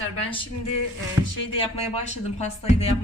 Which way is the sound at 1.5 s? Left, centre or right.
Centre.